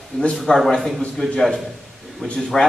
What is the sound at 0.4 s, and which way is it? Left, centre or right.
Speech, centre.